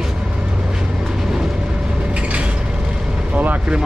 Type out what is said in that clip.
Olha lá a crema.